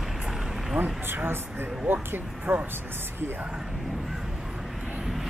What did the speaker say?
Don't trust the working process here.